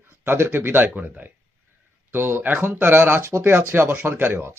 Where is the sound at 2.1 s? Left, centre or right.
Right.